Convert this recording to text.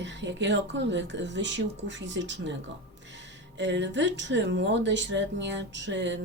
Jakiegokolwiek wysiłku fizycznego. Lwy, czy młode, średnie, czy